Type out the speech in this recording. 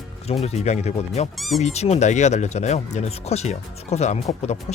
그 정도에서 입양이 되거든요. 여기 이 친구는 날개가 달렸잖아요. 얘는 수컷이에요. 수컷은 암컷보다 훨씬